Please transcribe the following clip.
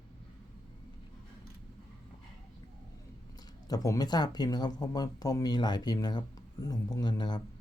แต่ผมไม่ทราบพิมพ์นะครับ เพราะมีหลายพิมพ์นะครับหลวงพ่อเงินนะครับ